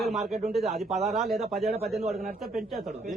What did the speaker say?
Market ఉంటుంది. అది 16 లేదా 17, 18 వాడికి నడితే పెంచేస్తాడు.